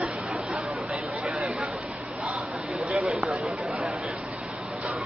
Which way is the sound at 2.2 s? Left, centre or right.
Right.